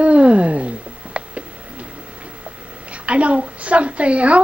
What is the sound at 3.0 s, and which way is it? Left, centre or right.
A woman's voice, right.